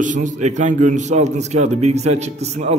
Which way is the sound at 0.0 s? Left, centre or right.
Right.